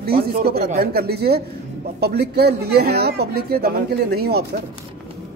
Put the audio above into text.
Please इसके ऊपर अध्ययन कर लीजिए। पब्लिक के लिए हैं आप, पब्लिक के दमन के लिए नहीं हो आप सर।